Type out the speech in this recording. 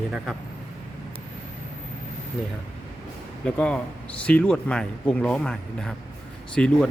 นี้นะครับ นี่ครับ แล้วก็ซีลวดใหม่วงล้อใหม่นะครับซีลวด